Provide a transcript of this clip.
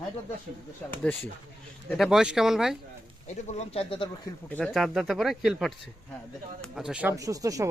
হ্যাঁ, এটা দেশি, দেশি। দেশি। এটা বয়স কেমন ভাই? এটা বললাম চার দাঁতের উপর খিল ফুটছে। এটা চার দাঁতে পরে খিল ফাটছে। হ্যাঁ, দেখেন। আচ্ছা, সব সুস্থ সবল।